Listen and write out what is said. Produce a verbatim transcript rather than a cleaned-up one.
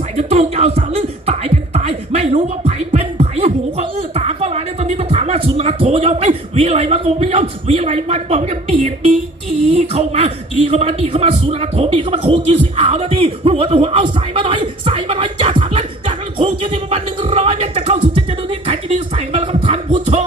ใส่กันตรงยาวสาวลึกตายเป็นตาย ไม่รู้ว่าไผเป็นไผหูก็อื้อตาก็ลายในตอนนี้ต้องถามว่าสุนาโถยอมไหมวิไลวันบอกไม่ยอมวิไลวันบอกจะบีดบีจีเข้ามาจีเข้ามาบีเข้ามาสุนาโถบีเข้ามาโคกีสิเอาแล้วดิหัวต่อหัวเอาใส่มาหน่อยใส่มาหน่อยอย่าทำเล่นอย่าทำโคกีที่ประมาณหนึ่งร้อยเมตรจะเข้าสู่เส้นจะดูนี่ใครจะดีใส่มาแล้วครับท่านผู้ชม